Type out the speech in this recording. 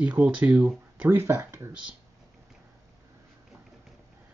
Equal to three factors.